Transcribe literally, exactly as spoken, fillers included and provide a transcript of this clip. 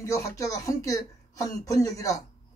학자가 함께 한 번역이라.